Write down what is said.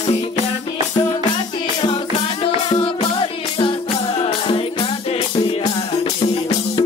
क्या मिठो बाँकी हौ सानो परी जस्तै कहाँदेखि आएकी हौ।